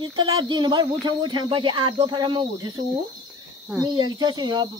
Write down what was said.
इतना दिन भर उठे उठे बजे आज दोपहर में उठे सु। मैं एक।